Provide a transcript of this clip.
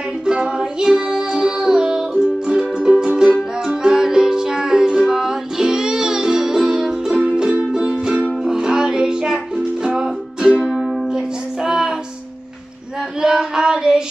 For you. Look how they shine for you. How they shine for get stars. Look how they